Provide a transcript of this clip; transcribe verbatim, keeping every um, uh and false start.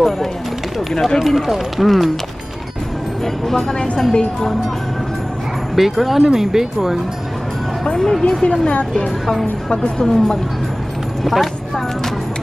Ayan. Ito, ginagawa Okay din to. Mm. Kuha ka na isang bacon. Bacon? Ano may bacon? Pang emergency lang natin. Pang pag gusto mong mag pasta.